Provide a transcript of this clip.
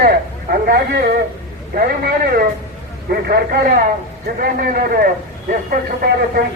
ಹಂಗಾಗಿ ದಯಮಾಡಿ ಈ ಸರ್ಕಾರ, ಸಿದ್ದರಾಮಯ್ಯನವರು ನಿಷ್ಪಕ್ಷಪಾತ.